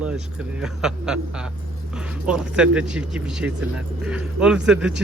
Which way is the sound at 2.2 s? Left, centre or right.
Centre.